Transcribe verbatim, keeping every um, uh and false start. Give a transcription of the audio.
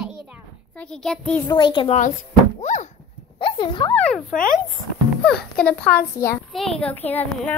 Let you down so I could get these Lincoln Logs. Whoa, this is hard, friends. Gonna pause ya. There you go, Caleb. Now.